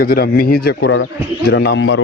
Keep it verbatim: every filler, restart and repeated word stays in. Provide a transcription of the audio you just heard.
যেটা মিহি যে কোড়া, যেটা নাম্বার।